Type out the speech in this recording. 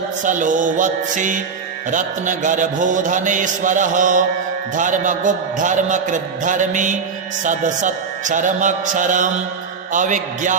वत्सलो वत्सी रत्नगर्भो धनेश्वरः। धर्मगुप्धर्मकृद्धर्मी सदसत्क्षरमक्षरम्। अविज्ञा।